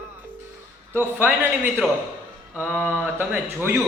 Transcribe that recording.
તો ફાઇનલી મિત્રો, તમે જોયું.